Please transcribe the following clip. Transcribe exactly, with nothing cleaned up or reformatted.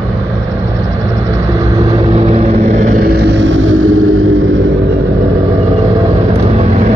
(no speech)